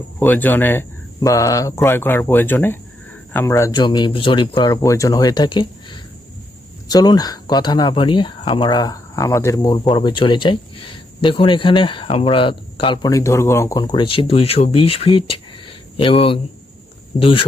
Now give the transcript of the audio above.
প্রয়োজনে বা ক্রয় করার প্রয়োজনে আমরা জমি জরিপ করার প্রয়োজন হয়ে থাকে। চলুন কথা না বাড়িয়ে আমরা আমাদের মূল পর্বে চলে যাই। দেখুন, এখানে আমরা কাল্পনিক দৈর্ঘ্য অঙ্কন করেছি 220 ফিট এবং 200।